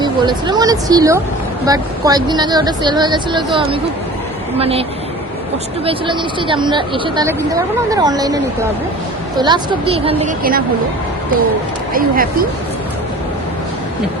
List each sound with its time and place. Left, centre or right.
0.0 s speech: centre
4.5 s speech: centre
9.4 s speech: centre
11.9 s speech: right